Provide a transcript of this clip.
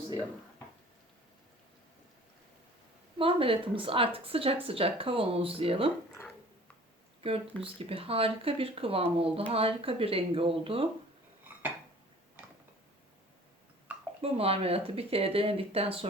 Marmelatımızı artık sıcak sıcak kavanozlayalım. Gördüğünüz gibi harika bir kıvam oldu. Harika bir rengi oldu. Bu marmelatı bir kere denedikten sonra